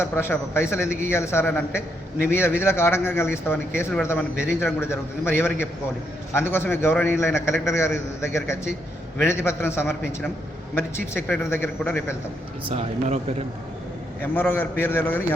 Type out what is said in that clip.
పైసలు ఎందుకు ఇవ్వాలి సార్ అని అంటే నీ మీద విధులకు ఆటంకం కలిగిస్తామని కేసులు పెడతామని బెదిరించడం కూడా జరుగుతుంది. మరి ఎవరికి చెప్పుకోవాలి? అందుకోసమే గౌరవనీయులైన కలెక్టర్ గారి దగ్గరికి వచ్చి వినతి పత్రం సమర్పించినాం. మరి చీఫ్ సెక్రటరీ దగ్గరికి కూడా రేపు వెళ్తాం. ఎంఆర్ఓ పేరు? ఎంఆర్ఓ గారి పేరు తెలియదు కానీ.